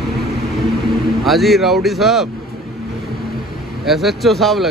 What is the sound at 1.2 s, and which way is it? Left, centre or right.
Speech, centre.